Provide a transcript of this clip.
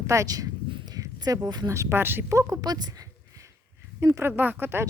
Котедж. Це був наш перший покупець. Він придбав котедж.